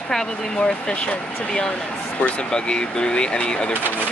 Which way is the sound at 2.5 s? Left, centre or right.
Left.